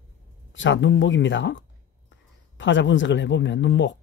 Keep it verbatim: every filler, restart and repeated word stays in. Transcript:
자, 눈목입니다. 파자 분석을 해보면 눈목.